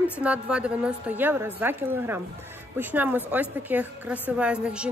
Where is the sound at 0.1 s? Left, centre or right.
Centre.